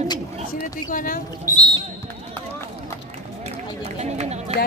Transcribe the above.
Sino ito ko na?